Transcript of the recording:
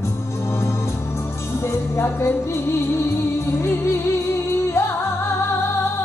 Desde aquel día.